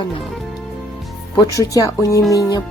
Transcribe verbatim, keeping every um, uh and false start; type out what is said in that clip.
Каналу. Почуття оніміння.